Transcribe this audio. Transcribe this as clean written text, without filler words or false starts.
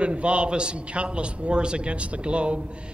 Involve us in countless wars against the globe.